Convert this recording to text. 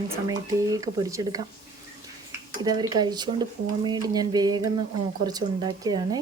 സമയത്തേക്ക് പൊരിച്ചെടുക്കാം. ഇതവർ കഴിച്ചുകൊണ്ട് പോകാൻ വേണ്ടി ഞാൻ വേഗം കുറച്ച് ഉണ്ടാക്കിയതാണ്.